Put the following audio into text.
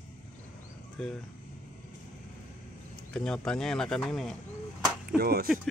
Tuh. Kenyotannya enakan ini. Jos.